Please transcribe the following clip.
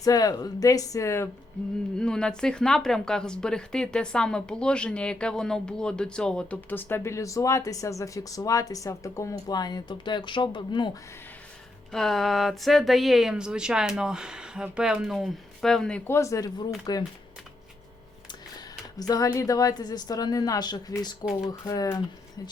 Це десь ну, на цих напрямках зберегти те саме положення, яке воно було до цього, тобто стабілізуватися, зафіксуватися в такому плані. Тобто, якщо б, ну, це дає їм, звичайно, певний козир в руки. Взагалі, давайте зі сторони наших військових.